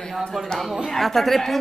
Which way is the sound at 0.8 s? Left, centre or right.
Centre.